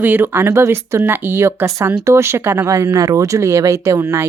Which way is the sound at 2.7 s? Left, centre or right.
Right.